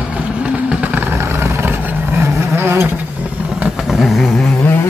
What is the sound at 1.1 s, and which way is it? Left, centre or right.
Vehicle, right.